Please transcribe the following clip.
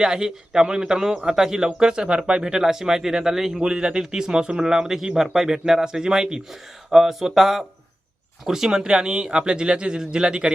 आहे. त्यामुळे मित्रांनो, आता ही लवकरच भरपाई भेटेल अशी माहिती देण्यात आली. हिंगोली जिल्ह्यातील 30 महसूल मंडळामध्ये ही भरपाई भेटणार असल्याची माहिती स्वतः कृषी मंत्री आणि आपल्या जिल्ह्याचे जिल्हाधिकारी.